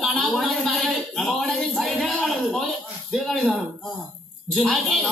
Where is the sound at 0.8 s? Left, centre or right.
Centre.